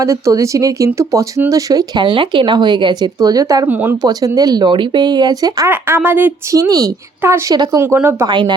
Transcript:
আমাদের তোজো চিনির কিন্তু পছন্দসই খেলনা কেনা হয়ে গেছে। তোজো তার মন পছন্দের লরি পেয়ে গেছে। আর আমাদের চিনি তার সেরকম কোনো বায়না।